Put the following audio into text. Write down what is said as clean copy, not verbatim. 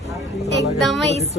एकदमै।